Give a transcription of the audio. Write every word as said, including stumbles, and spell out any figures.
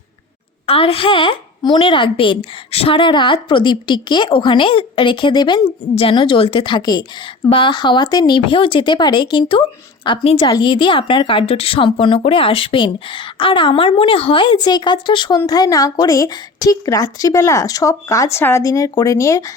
আর হ্যাঁ, মনে রাখবেন, সারা রাত প্রদীপটিকে ওখানে রেখে দেবেন যেন জ্বলতে থাকে, বা হাওয়াতে নিভেও যেতে পারে, কিন্তু আপনি জ্বালিয়ে দিয়ে আপনার কার্যটি সম্পন্ন করে আসবেন। আর আমার মনে হয় যে এই কাজটা সন্ধ্যায় না করে ঠিক রাত্রিবেলা সব কাজ সারাদিনের করে নিয়ে।